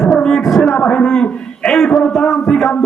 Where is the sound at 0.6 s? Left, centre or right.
Centre.